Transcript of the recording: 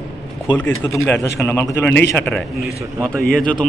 खोल के इसको तुमको एडजस्ट करना, मान के चलो नहीं छट रहा है, नहीं छट रहा। मतलब ये जो तुम।